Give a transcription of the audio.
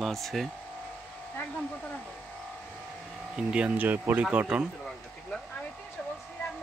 আছে Indian Jaipuri cotton.